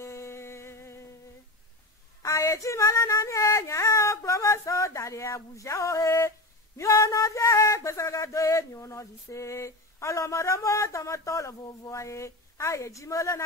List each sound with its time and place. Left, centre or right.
0.0 s music: left
2.2 s child singing: left
6.8 s a sound: left